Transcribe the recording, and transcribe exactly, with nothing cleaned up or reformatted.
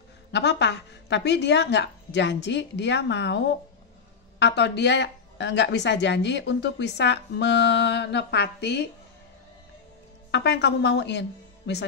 Nggak apa-apa, tapi dia nggak janji dia mau atau dia nggak bisa janji untuk bisa menepati apa yang kamu mauin. Misalnya.